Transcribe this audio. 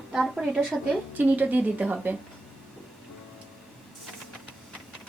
তারপর এটার সাথে চিনিটা দিয়ে দিতে হবে।